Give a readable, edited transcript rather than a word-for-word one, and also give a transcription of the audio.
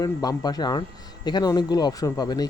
বাম পাশে আর্ন, এখানে অনেকগুলো অপশন পাবেন। এই